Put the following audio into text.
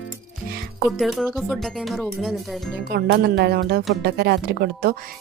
കുട്ടികൾക്കുള്ള ഫുഡൊക്കെ ഞാൻ റൂമിൽ വന്നിട്ടായിരുന്നു, ഞാൻ കൊണ്ടുവന്നിട്ടുണ്ടായിരുന്നു. അതുകൊണ്ട് ഫുഡൊക്കെ രാത്രി കൊടുത്തു.